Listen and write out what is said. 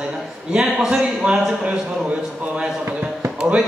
यहाँ कसरी उहाँ चाहिँ प्रवेश गर्नुभयो छप्पमा छप्पमा? रोहित।